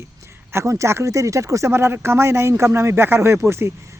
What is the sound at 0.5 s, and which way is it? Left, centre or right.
Speech, right.